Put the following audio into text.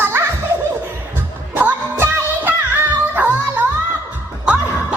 คนใดก็เอาเธอลงโอ๊ย